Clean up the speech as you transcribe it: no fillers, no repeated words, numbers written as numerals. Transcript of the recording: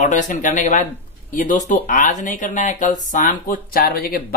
auto scan करने के बाद ये दोस्तों आज नहीं करना है, कल शाम को 4 बजे के